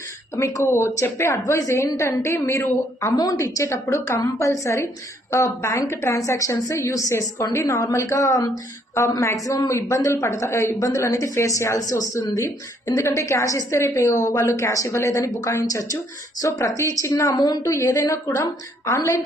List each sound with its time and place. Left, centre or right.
0.3 s a woman's voice: left
9.0 s a woman's voice: left
12.8 s a woman's voice: left